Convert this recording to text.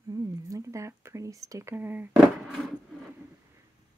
Look at that pretty sticker.